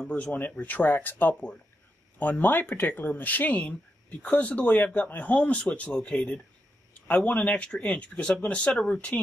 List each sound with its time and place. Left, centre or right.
0.1 s speech: centre